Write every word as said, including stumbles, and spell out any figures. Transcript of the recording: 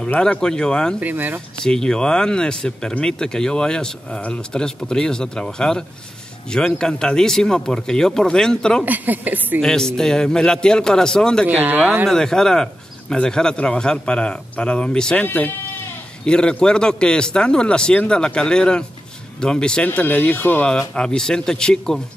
Hablara con Joan. Primero. Si Joan este, permite que yo vaya a los Tres Potrillos a trabajar, yo encantadísimo, porque yo por dentro Sí. este, me latía el corazón de que Claro. Joan me dejara, me dejara trabajar para, para don Vicente. Y recuerdo que estando en la hacienda La Calera, don Vicente le dijo a, a Vicente Chico,